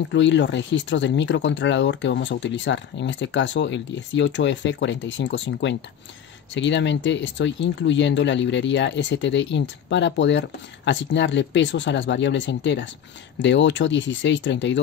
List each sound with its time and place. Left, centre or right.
0.1 s speech: left